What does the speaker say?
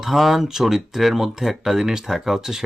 প্রধান চরিত্রের মধ্যে একটা জিনিস থাকা হচ্ছে।